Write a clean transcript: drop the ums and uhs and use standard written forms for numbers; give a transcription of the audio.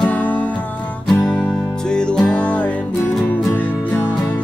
ကျွေသွားတဲ့မူဝင်များ။